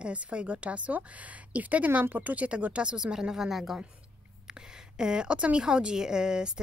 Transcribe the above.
swojego czasu i wtedy mam poczucie tego czasu zmarnowanego. O co mi chodzi z